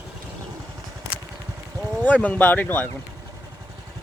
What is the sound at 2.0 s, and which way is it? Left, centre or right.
Speech, centre.